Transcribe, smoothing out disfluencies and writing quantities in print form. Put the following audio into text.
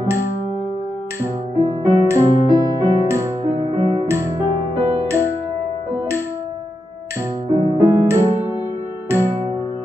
(no speech)